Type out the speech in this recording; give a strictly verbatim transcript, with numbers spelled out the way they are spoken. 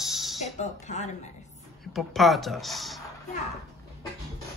Hippopotamus. Hippopotamus. Yeah.